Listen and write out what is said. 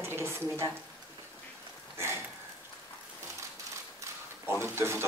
드리겠습니다. 네. 어느 때보다.